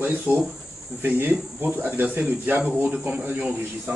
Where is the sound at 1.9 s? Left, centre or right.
Right.